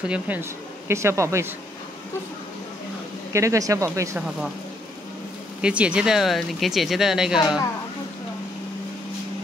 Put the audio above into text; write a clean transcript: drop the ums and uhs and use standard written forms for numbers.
出点片吃，给小宝贝吃，给那个小宝贝吃好不好？给姐姐的那个。